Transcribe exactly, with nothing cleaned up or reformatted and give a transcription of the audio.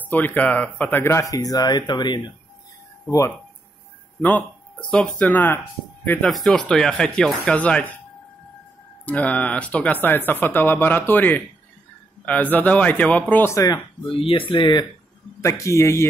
Столько фотографий за это время. Вот. Но, собственно, это все, что я хотел сказать, что касается фотолаборатории. Задавайте вопросы, если такие есть.